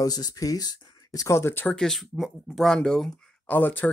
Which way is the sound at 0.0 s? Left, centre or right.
Left.